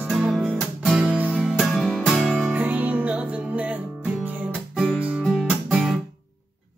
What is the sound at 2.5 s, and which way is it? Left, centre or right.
Music, right.